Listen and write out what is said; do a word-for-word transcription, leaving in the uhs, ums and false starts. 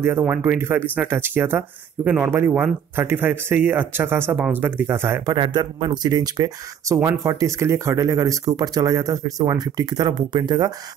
दिया था, one twenty five इसने टच किया था, क्योंकि normally one thirty five से ये अच्छा खासा बाउंस बैक दिखाता है, but at that moment उसी रेंज पे। So one forty इसके लिए हर्डल है, अगर इसके ऊपर चला जाता है फिर से वन फिफ्टी की तरफ मूवमेंट देगा।